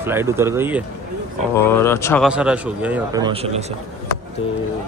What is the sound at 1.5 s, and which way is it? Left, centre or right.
Speech, centre.